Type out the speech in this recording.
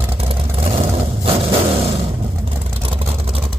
(no speech)